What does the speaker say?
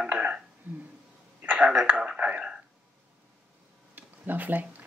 Do. You can let go of pain. Lovely.